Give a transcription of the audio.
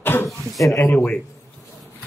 In any way.